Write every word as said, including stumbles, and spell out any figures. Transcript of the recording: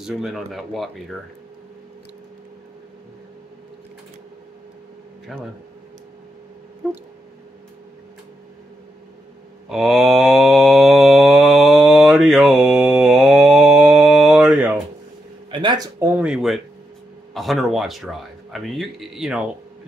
Zoom in on that watt meter. Come on. Boop. Audio, audio. And that's only with a hundred watts drive. I mean, you, you know,